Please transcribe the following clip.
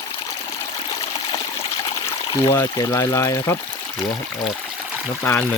ตัวจะลายๆนะครับ หัวออกน้ำตาลหน่อย